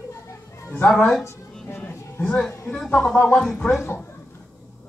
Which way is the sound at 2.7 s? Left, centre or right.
Centre.